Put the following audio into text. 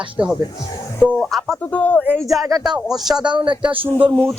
আসতে হবে। তো আপাতত এই জায়গাটা অসাধারণ একটা সুন্দর মুহূর্ত।